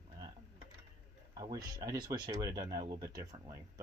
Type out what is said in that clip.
I just wish they would have done that a little bit differently.